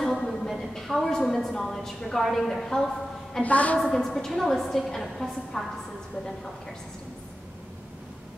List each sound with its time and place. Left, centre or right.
0.0 s a sound: centre
2.2 s a woman's voice: centre
3.4 s a woman's voice: left
3.7 s a woman's voice: centre